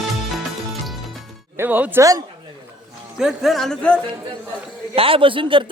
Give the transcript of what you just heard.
ए भाऊ, चल. चल चल, आलो चल. काय बसून करतो?